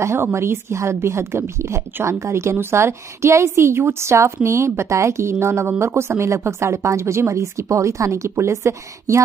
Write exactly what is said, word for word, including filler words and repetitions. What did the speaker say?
है और मरीज की हालत बेहद गंभीर है। जानकारी के अनुसार टीआईसीयू स्टाफ ने बताया कि नौ नवंबर को समय लगभग साढ़े पांच बजे मरीज की पौड़ी थाने की पुलिस यहां।